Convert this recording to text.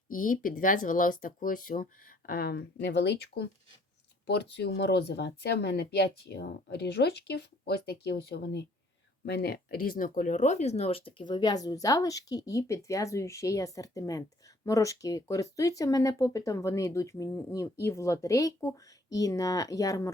І підв'язувала ось таку ось невеличку порцію морозива. Це в мене 5 ріжочків, ось такі ось вони у мене різнокольорові, знову ж таки, вив'язую залишки і підв'язую ще й асортимент. Морошки користуються в мене попитом, вони йдуть мені і в лотерейку, і на ярмарку.